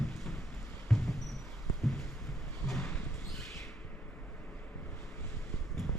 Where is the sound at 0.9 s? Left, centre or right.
Centre.